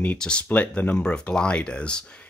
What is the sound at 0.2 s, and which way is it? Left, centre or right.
Speech, centre.